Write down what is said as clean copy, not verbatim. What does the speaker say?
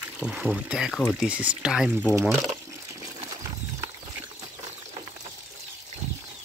ওহো দেখো, this is time বোমা।